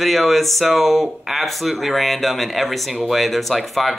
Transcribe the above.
Video is so absolutely random in every single way. There's like 5